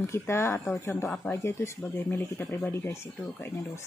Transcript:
kita atau contoh apa aja itu sebagai milik kita pribadi guys, itu kayaknya dosa.